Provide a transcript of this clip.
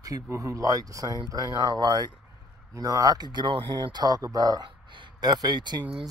People who like the same thing I like. You know, I could get on here and talk about F-18s.